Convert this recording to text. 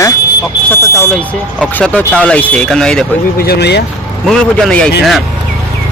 হ্যাঁ? অক্ষত চাউল আইছে। অক্ষত চাউল আইছে এখানে, এই দেখো। ভূমি পূজন হইয়া। ভূমি পূজন হইয়া আইছে না?